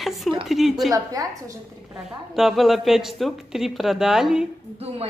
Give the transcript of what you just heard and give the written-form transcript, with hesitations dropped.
Смотрите. Было 5, уже 3 продали. Да, было 5 штук, 3 продали. Думаю.